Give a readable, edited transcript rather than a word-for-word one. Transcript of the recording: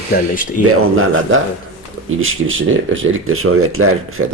İşte ve onlarla da ilişkisini özellikle Sovyetler.